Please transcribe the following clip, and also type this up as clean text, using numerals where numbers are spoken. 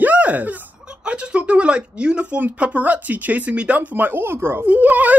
Yes. I just thought they were like uniformed paparazzi chasing me down for my autograph. Why?